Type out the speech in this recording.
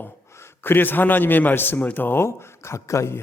그래서 하나님의 말씀을 더 가까이.